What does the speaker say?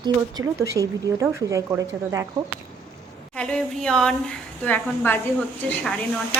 হচ্ছিলো, তো সেই ভিডিওটাও সুজয় করেছে, তো দেখো। হ্যালো এভরিওয়ান, তো এখন বাজে হচ্ছে 9:30।